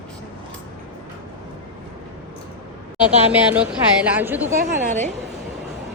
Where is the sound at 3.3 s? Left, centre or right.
Centre.